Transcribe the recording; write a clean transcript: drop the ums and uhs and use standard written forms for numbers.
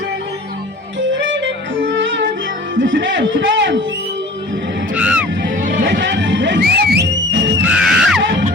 Sit down, sit down. Raise up, raise up.